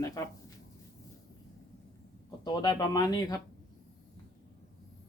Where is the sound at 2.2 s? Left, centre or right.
Centre.